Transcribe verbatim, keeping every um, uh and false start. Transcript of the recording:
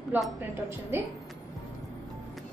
Black print వచ్చింది.